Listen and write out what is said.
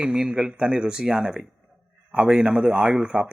மீன்கள் தனி ருசியானவை. அவை நமது ஆயுள் காப்ப.